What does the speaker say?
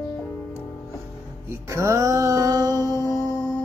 Ikaw.